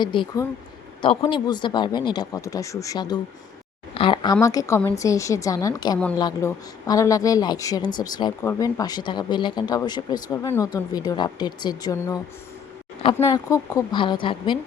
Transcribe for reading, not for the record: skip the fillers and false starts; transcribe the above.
দেখুন, তখনই বুঝতে পারবেন এটা কতটা সুস্বাদু। আর আমাকে কমেন্টসে এসে জানান কেমন লাগলো। ভালো লাগলে like, share and subscribe করবেন। পাশে থাকা বেল আইকনটা অবশ্যই প্রেস করবেন নতুন ভিডিওর আপডেটসের জন্য। আপনারা খুব খুব ভালো থাকবেন।